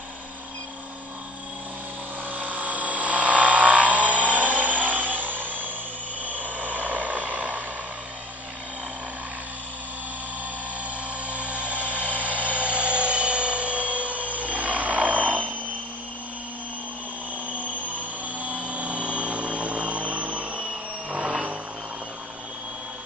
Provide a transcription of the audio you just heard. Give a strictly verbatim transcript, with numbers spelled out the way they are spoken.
(no speech)